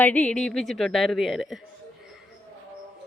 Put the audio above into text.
വഴി ഇടിയിപ്പിച്ചിട്ടുണ്ടായിരുന്നു ഞാൻ.